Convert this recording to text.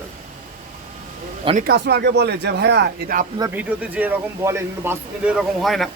অনেক কাস্টমারকে বলে যে ভাইয়া এটা আপনারা ভিডিওতে যে এরকম বলে কিন্তু বাস্তব কিন্তু এরকম হয় না।